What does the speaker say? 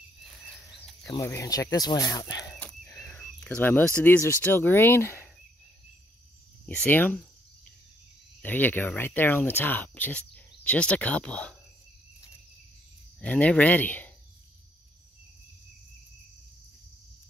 Come over here and check this one out. Because while most of these are still green, you see them? There you go, right there on the top. Just a couple. And they're ready.